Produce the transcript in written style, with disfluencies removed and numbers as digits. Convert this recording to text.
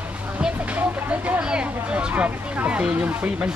មានសាច់ជ្រូកកន្ទុយទា ជាប់កាទៀខ្ញុំពីរបាញ់។